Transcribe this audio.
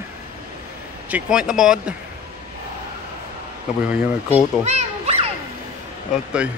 Checkpoint na bod. Naboy hangin na coat oh. Atay.